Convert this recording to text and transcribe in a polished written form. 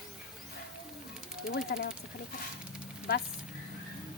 हे उलटाण्यावरचं खाली करा. बस.